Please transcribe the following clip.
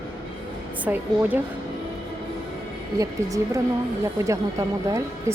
Цей одяг, як підібрано, як одягнута модель.